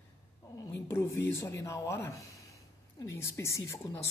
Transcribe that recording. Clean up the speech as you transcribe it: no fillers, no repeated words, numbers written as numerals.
Um improviso ali na hora, em específico na